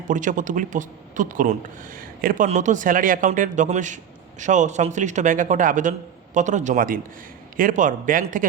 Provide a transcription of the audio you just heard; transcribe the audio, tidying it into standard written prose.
পরিচয়পত্রগুলি প্রস্তুত করুন। এরপর নতুন স্যালারি অ্যাকাউন্টের ডকুমেন্টস সহ সংশ্লিষ্ট ব্যাঙ্ক অ্যাকাউন্টে আবেদনপত্র জমা দিন। এরপর ব্যাংক থেকে।